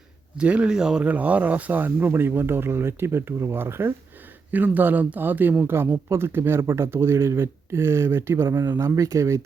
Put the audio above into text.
ஜெயலலிதா அவர்கள், ஆ. ராசா, அன்புமணி போன்றவர்கள் வெற்றி பெற்று வருவார்கள். இருந்தாலும் அதிமுக 30க்கு மேற்பட்ட தொகுதிகளில் வெற்றி பெறும் என்ற நம்பிக்கை வைத்து.